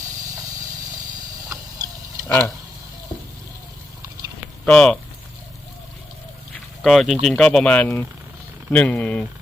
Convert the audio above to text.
อ่ะ ก็จริงๆก็ประมาณ 1